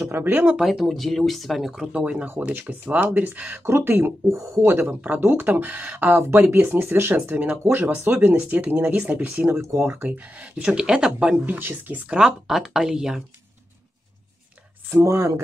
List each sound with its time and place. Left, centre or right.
0.3 s speech: right
0.6 s speech: centre
2.4 s speech: right
3.6 s speech: right
9.6 s speech: right
9.8 s speech: right; by 11.3 s centre
11.4 s speech: right
12.1 s speech: centre
14.9 s speech: right